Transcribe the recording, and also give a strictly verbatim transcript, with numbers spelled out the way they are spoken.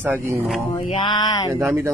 Saging mo. Oh, yan. Yan, dami.